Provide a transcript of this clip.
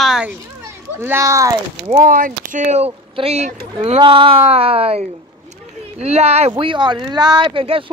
Live. Live. 1, 2, 3, live. Live. We are live. And guess